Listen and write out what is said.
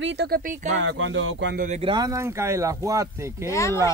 Que pica. Va, cuando desgranan cae el ajuate, que es la...